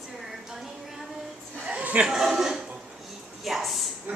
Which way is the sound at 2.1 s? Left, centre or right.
Centre.